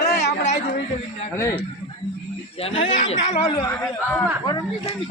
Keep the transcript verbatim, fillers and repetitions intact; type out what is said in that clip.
આપણે આજે.